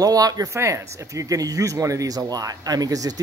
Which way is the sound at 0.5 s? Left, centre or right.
Right.